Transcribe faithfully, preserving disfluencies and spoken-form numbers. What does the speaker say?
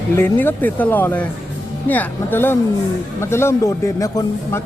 หลินนี่ก็ติดตลอดเลย เนี่ยมันจะเริ่มมันจะเริ่มโดดเด่นนะคนมา